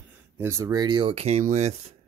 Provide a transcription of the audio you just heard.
Here's the radio it came with.